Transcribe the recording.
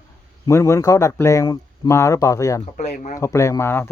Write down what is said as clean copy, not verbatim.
เหมือนเขาดัดแปลงมาหรือเปล่าสายัน เขาแปลงมา เขาแปลงมาเนาะ